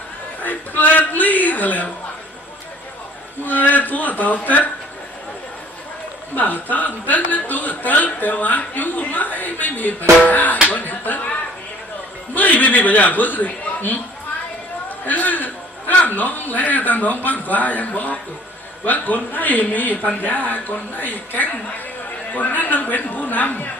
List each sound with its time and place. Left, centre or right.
0.4 s a woman's voice: left
3.4 s a woman's voice: left
6.3 s a woman's voice: left